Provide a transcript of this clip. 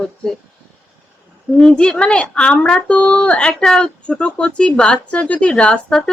হচ্ছে। নিজে মানে আমরা তো একটা ছোট কচি বাচ্চা যদি রাস্তাতে।